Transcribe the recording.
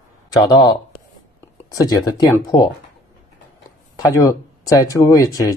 找到自己的店铺，他就在这个位置。